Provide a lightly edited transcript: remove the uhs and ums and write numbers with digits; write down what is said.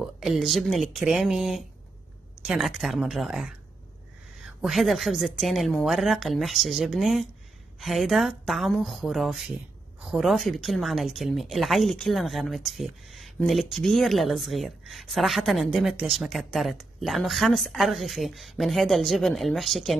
الجبن الكريمي كان أكتر من رائع. وهذا الخبز التاني المورق المحشي جبنة، هيدا طعمه خرافي خرافي بكل معنى الكلمة. العيلة كلها انغنمت فيه من الكبير للصغير. صراحة ندمت ليش ما كترت، لأنه 5 أرغفة من هذا الجبن المحشي كان.